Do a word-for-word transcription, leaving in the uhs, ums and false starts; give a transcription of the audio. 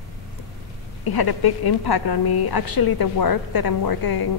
It had a big impact on me. Actually, the work that I'm working